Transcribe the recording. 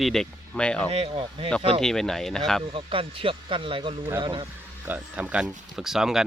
เด็กไม่ออก ไม่ให้ออกไม่ให้ นอกพื้นที่ไปไหนนะครับ ดูเขากั้นเชือกกั้นอะไรก็รู้แล้วนะครับ ก็ทำการฝึกซ้อมกัน